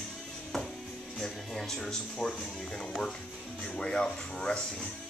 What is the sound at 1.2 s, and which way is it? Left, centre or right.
Music, centre.